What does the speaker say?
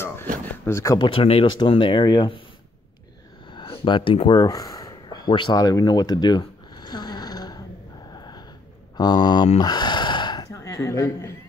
There's a couple tornadoes still in the area, but I think we're solid. We know what to do. Tell Aunt I love him. Tell Aunt I love him.